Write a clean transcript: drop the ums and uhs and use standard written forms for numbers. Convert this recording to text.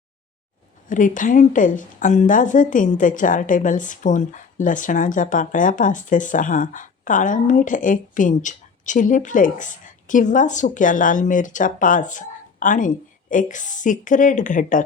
Refined तेल अंदाजे 3 ते 4 टेबलस्पून, लसणाच्या पाकळ्या 5 ते 6, काळं मीठ 1 pinch, chilli flakes किंवा सुक्या लाल मिरच्या 5 आणि एक सिक्रेट घटक.